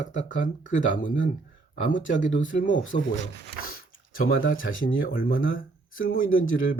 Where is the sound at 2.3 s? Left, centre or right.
Left.